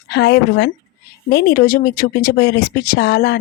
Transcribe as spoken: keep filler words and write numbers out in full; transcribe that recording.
Hi everyone, నేను ఈరోజు మీకు చూపించబోయే రెసిపీ చాలా.